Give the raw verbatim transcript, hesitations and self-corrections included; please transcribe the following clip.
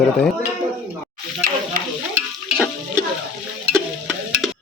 करत आहे.